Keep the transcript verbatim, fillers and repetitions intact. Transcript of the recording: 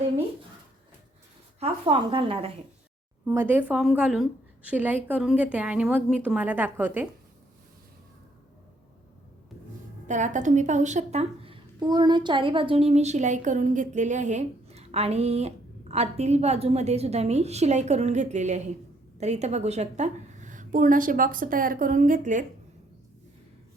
मी हा फॉर्म घालणार आहे. मध्ये फॉर्म घालून शिलाई करून घेते आणि मग मी तुम्हाला दाखवते. तर आता तुम्ही पाहू शकता, पूर्ण चारी बाजूनी मी शिलाई करून घेतलेली आहे आणि आतील बाजूमध्ये सुद्धा मी शिलाई करून घेतलेली आहे. तर इथं बघू शकता, पूर्ण असे बॉक्स तयार करून घेतलेत.